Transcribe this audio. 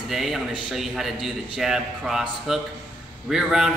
Today I'm going to show you how to do the jab, cross, hook, rear round.